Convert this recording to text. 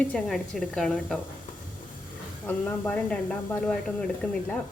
അങ്ങ് അടിച്ചെടുക്കുകയാണ് കേട്ടോ. ഒന്നാം പാലും രണ്ടാം പാലുമായിട്ടൊന്നും എടുക്കുന്നില്ല.